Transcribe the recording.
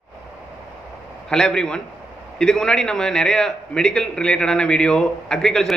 Hello everyone, இதுக்கு முன்னாடி நம்ம நிறைய மெடிக்கல் ரிலேட்டடான வீடியோ, அக்ரிகல்ச்சர்.